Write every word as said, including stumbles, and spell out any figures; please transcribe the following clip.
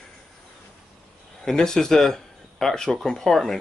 And this is the actual compartment.